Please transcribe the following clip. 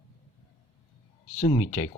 ซึ่งมีใจ